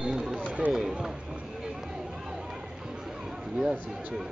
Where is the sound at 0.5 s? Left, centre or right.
Right.